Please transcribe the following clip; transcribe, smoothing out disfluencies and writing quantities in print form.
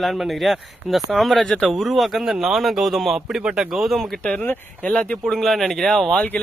Plan பண்ணுகிறியா? இந்த சாம்ராஜ்யத்தை உருவாக்குறது நானும் கௌதமும். அப்படிப்பட்ட கௌதம் கிட்ட இருந்து எல்லாத்தையும் புடுங்கலாம்னு நினைக்கிறேன். வாழ்க்கையில.